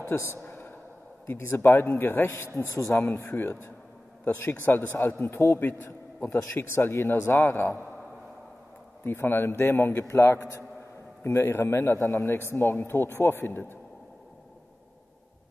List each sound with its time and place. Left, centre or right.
0.0 s speech: left
0.4 s a sound: left
1.2 s speech: left
9.0 s speech: left